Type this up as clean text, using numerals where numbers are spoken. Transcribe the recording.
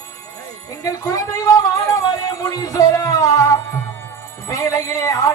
எங்கள் குலதெய்வமானவரே முனீஸ்வரா, வேலையிலே.